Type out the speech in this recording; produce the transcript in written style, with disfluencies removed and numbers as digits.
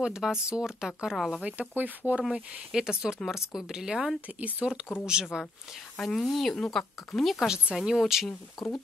Два сорта коралловой такой формы. Это сорт морской бриллиант и сорт кружево. Они, ну, как мне кажется, они очень круто.